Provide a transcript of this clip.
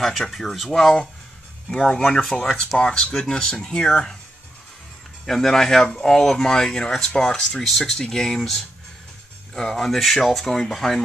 Hatch up here as well. More wonderful Xbox goodness in here. And then I have all of my, Xbox 360 games on this shelf going behind.